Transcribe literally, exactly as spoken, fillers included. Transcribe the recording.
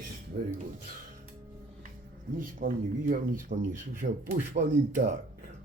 Very good. Nic pan nie widział, nic pan nie słyszał. Puść pan im tak.